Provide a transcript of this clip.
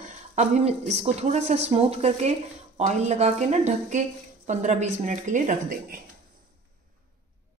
अब हम इसको थोड़ा सा स्मूथ करके ऑयल लगा के ना ढक के 15-20 मिनट के लिए रख देंगे।